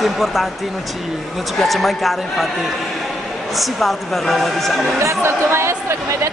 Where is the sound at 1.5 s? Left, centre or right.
Centre.